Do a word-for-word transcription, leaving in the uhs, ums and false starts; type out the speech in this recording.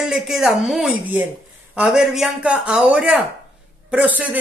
Le queda muy bien. A ver, Bianca, ahora procede.